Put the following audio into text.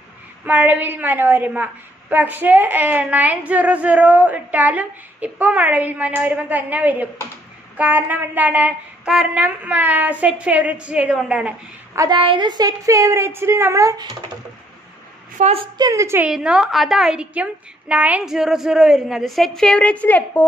മഴവിൽ മനോരമ. പക്ഷേ 900 ഇട്ടാലും ഇപ്പോൾ മഴവിൽ മനോരമ തന്നെ വരും. കാരണം എന്താണ്? കാരണം സെറ്റ് ഫേവറേറ്റ്സ് ചെയ്തുകൊണ്ടാണ്. അതായത് സെറ്റ് ഫേവറേറ്റ്സിൽ നമ്മൾ ഫസ്റ്റ് എന്ത് ചെയ്യുന്നോ അതായിരിക്കും 900 വരുന്നത്. സെറ്റ് ഫേവറേറ്റ്സിൽ എപ്പോഴും.